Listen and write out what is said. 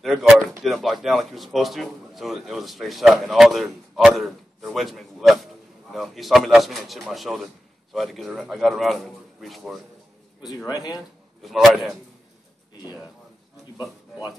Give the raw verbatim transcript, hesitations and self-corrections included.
Their guard didn't block down like he was supposed to, so it was a straight shot, and all their all their, their wedgemen left. You know, he saw me last minute and chipped my shoulder, so I had to get around, I got around him and reached for it. Was it your right hand? It was my right hand. The, uh, you blocked.